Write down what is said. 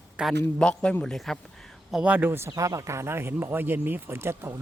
กันบล็อกไว้หมดเลยครับ เพราะว่าดูสภาพอากาศแล้วเห็นบอกว่าเย็นนี้ฝนจะตก